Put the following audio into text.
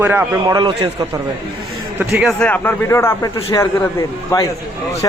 করে আপনি মডেলও চেঞ্জ করতে পারবেন। তো ঠিক আছে, আপনার ভিডিওটা আপনি একটু শেয়ার করে দিন ভাই।